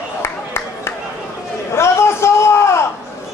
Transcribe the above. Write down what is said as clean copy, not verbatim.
Brawo, Soła!